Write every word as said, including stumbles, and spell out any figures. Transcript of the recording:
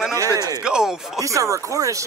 Man, them bitches go. He started recording shit.